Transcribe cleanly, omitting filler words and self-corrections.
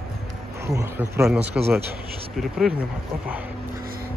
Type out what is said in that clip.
Фу, как правильно сказать. Сейчас перепрыгнем. Опа.